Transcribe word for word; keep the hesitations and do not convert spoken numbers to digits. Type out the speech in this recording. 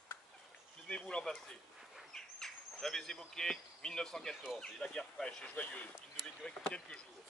Souvenez-vous l'an passé, j'avais évoqué mille neuf cent quatorze et la guerre fraîche et joyeuse qui ne devait durer que quelques jours.